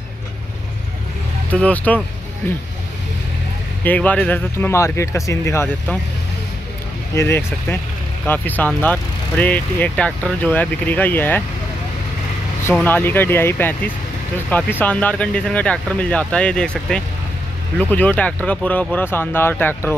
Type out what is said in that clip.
तो दोस्तों एक बार इधर से तुम्हें मार्केट का सीन दिखा देता हूँ। ये देख सकते हैं काफ़ी शानदार। और ये एक ट्रैक्टर जो है बिक्री का ये है सोनालिका DI 35। तो काफ़ी शानदार कंडीशन का ट्रैक्टर मिल जाता है। ये देख सकते हैं लुक जो ट्रैक्टर का पूरा का पूरा शानदार ट्रैक्टर।